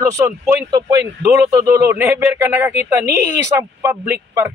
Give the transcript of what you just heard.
Luzon, point to point, dulo to dulo, never ka nakakita ni isang public parking.